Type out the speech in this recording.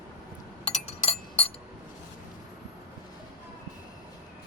(no speech)